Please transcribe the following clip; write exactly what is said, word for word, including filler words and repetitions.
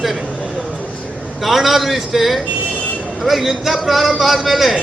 ಕಾರಣ ಆದ್ರೂ ಇಷ್ಟೇ ಅಲ್ಲ, ಯುದ್ಧ ಪ್ರಾರಂಭ ಆದಮೇಲೆ.